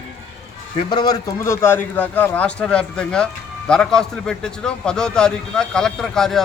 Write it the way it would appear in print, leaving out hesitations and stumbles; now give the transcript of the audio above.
ఫిబ్రవరి 9వ తారీఖు దాకా రాష్ట్ర వ్యాప్తంగా దరఖాస్తులు పెట్టించడం, 10వ తారీఖున కలెక్టర్ కార్యాలయం.